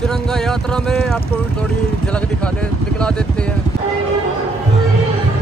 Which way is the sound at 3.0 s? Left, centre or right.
Centre.